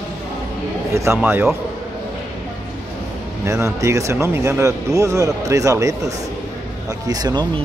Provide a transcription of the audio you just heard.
Ele tá maior, né? Na antiga, se eu não me engano, era duas ou era três aletas. Aqui, se eu não me